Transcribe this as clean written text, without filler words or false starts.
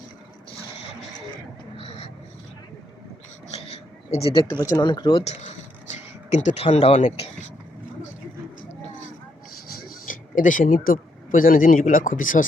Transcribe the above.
এই যে দেখতে পাচ্ছেন অনেক রোদ, কিন্তু ঠান্ডা অনেক। এদেশে নিত্য প্রয়োজনীয় জিনিসগুলো খুবই সস্তা।